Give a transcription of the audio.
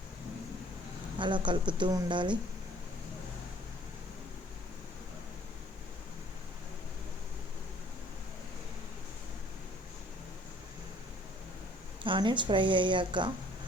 అలా కలుపుతూ ఉండాలి. ఆనియన్స్ ఫ్రై అయ్యాక.